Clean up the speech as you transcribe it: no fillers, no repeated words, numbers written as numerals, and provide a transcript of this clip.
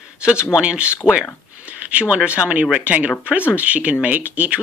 So it's 1 inch square. She wonders how many rectangular prisms she can make, each with